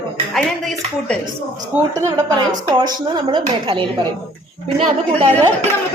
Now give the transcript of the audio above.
അതിനെന്താ ഈ സ്കൂട്ട്? സ്കൂട്ട് ഇവിടെ പറയും, സ്കോഷ് എന്ന് നമ്മൾ മേഘാലയയിൽ പറയും. പിന്നെ അത് കൂടാതെ.